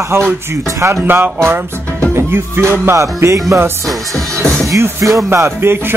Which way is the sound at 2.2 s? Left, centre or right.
Right.